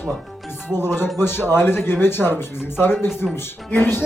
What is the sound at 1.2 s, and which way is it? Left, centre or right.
Speech, left.